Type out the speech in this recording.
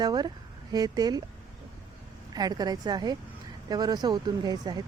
त्यावर हे तेल ॲड करायचं आहे, त्यावर असं ओतून घ्यायचं आहे.